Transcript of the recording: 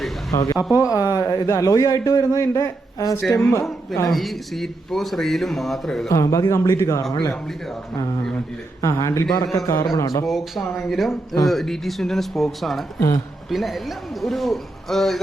Okay, അപ്പോൾ ഇത് alloy ആയിട്ട് വരുന്നതിന്റെ സ്റ്റെം പിന്നെ ഈ സീറ്റ് പോസ്റ്റ് റെയിലും മാത്രമേ ഉള്ളൂ. ആ, ബാക്കി കംപ്ലീറ്റ് കാർബൺ അല്ലേ? Complete carbon. ആ, ഹാൻഡിൽ ബാർ ഒക്കെ കാർബൺ ആട്ടോ. സ്പോക്സ് ആണെങ്കിലും DT സ്വിന്റിന്റെ സ്പോക്സ് ആണ്. പിന്നെ എല്ലാം ഒരു.